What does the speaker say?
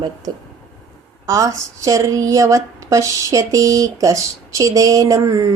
ಆಶ್ಚರ್ಯವತ್ ಪಶ್ಯತಿ ಕಶ್ಚಿದೇನಂ.